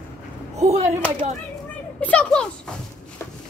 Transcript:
Oh, that hit my gun. We're so close.